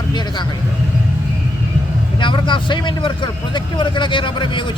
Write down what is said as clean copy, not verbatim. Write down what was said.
വളർത്തിയെടുക്കാൻ കഴിയും. പിന്നെ അവർക്ക് അസൈൻമെൻറ്റ് വർക്കുകൾ, പ്രൊജക്റ്റ് വർക്കുകളൊക്കെ റബ്ബർ ഉപയോഗിച്ച്.